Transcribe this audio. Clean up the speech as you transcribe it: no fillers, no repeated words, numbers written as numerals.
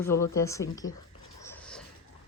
Золотесеньких.